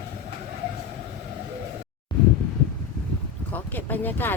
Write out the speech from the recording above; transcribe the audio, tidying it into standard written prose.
ขอเก็บบรรยากาศ